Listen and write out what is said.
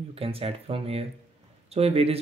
You can set from here. So it varies.